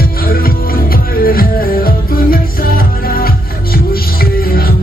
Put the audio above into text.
हर मोड़ पर है अब नजारा, जोश से।